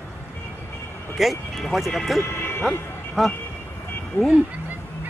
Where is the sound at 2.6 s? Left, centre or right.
Centre.